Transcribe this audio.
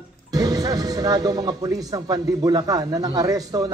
Ginisa sa Senado mga pulis ng Pandi, Bulacan na nang aresto.